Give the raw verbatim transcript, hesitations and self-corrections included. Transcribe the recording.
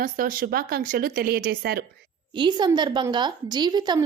దినోత్సవ శుభాకాంక్షలు తెలియజేశారు. ఈ సందర్భంగా జీవితంలో.